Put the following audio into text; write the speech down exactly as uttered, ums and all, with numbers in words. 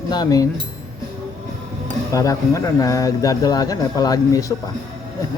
Namin. Para kung ano, nagdadalagan na palaging may soup ah.